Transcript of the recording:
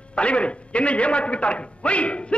தலைவரே, என்னை ஏமாற்றி விட்டார்கள்.